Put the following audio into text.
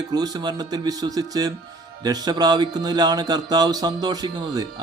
ക്രൂശുമരണത്തിൽ വിശ്വസിച്ച് രക്ഷ പ്രാപിക്കുന്നതിലാണ് കർത്താവ് സന്തോഷിക്കുന്നത്.